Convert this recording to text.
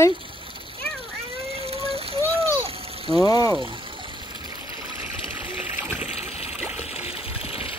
No, I don't. Oh.